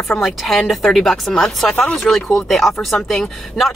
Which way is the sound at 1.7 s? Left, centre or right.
Left.